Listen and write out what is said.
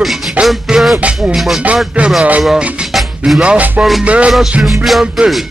Entre espumas nacarada y las palmeras chimbriantes.